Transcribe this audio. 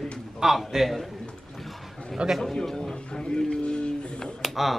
I'm dead. Okay.